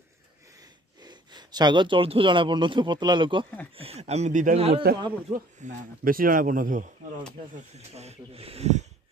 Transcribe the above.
ଶାଗ ଚଳୁଥିବ, ଜଣା ପଡୁନଥିବ, ପତଳା ଲୋକ। ଆମେ ଦିଟାକୁ ମୋଟା, ବେଶୀ ଜଣା ପଡୁନଥିବ।